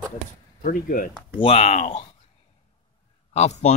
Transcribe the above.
That's pretty good. Wow. How fun.